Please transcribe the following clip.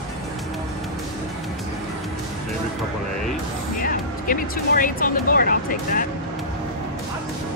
Maybe a couple of eights. Yeah. Give me two more eights on the board. I'll take that.